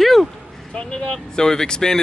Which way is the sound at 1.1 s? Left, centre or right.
Centre.